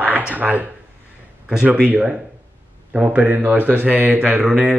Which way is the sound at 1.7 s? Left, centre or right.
Right.